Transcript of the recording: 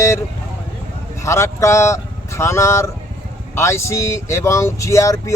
ফারাক্কা থানার আইসি এবং জিআরপি।